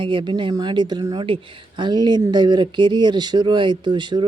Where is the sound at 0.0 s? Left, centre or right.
Right.